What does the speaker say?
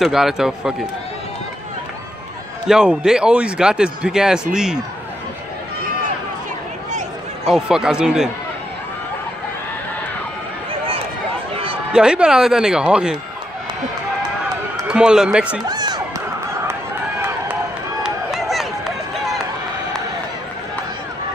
Still got it though. Fuck it. Yo, they always got this big ass lead. Oh fuck, I zoomed in. Yo, he better not let that nigga hog him. Come on, little Mexi.